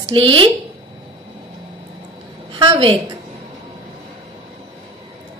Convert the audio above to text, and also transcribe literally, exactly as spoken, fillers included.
Sleep, awake.